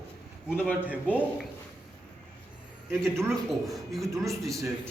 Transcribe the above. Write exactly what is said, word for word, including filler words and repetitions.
문어발 대고 이렇게 누를, 오, 이거 누를 수도 있어요.